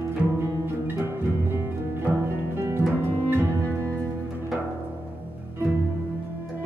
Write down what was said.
(no speech)